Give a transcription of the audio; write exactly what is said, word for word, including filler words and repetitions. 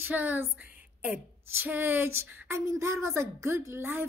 At church. I mean, that was a good life.